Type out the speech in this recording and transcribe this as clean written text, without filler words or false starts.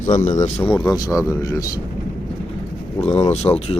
Zannedersem oradan sağa döneceğiz. Buradan orası 600.